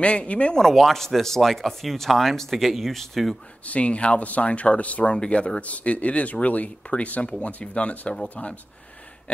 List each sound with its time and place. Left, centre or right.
0.0 s speech: left
0.6 s speech: centre
3.6 s speech: left
5.1 s speech: left